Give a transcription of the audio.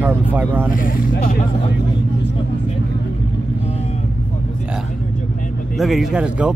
Carbon fiber on it. Yeah. Look at, he's got his GoPro.